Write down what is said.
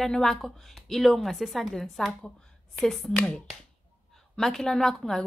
Wakho ilo ngasesandleni sakho sesinxele. Umakhelwane wakho.